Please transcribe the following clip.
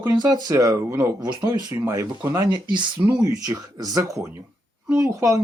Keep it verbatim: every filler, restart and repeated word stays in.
Українізація, воно в основі своїй має виконання існуючих законів. Ну і ухвалення.